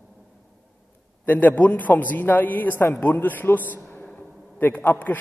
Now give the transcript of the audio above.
Denn der Bund vom Sinai ist ein Bundesschluss, der